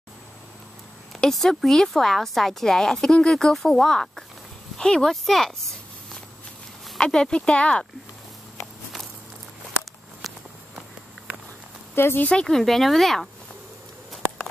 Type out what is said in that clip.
It's so beautiful outside today. I think I'm going to go for a walk. Hey, what's this? I better pick that up. There's a recycling bin over there.